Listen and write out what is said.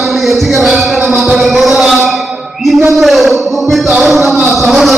ಹೆಚ್ಚಿಗೆ ರಾಜಕಾರಣ ಮಾತಾಡೋಕೆ ಹೋಗಲ್ಲ. ಇನ್ನೊಂದು ಗುಂಪಿತ್ತು, ಅವರು ನಮ್ಮ ಸಹೋದರ.